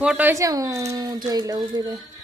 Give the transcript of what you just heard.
Photo છે, હું જોઈ લઉં, ઊભી રહે.